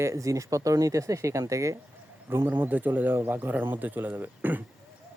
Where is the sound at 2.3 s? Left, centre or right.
Right.